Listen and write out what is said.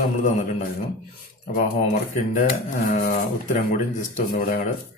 നമ്മൾ തന്നിട്ടുണ്ടായിരുന്നു. അപ്പോൾ ആ ഹോംവർക്കിന്റെ ഉത്തരം കൂടി ജസ്റ്റ് ഒന്നുകൂടെ അങ്ങോട്ട്.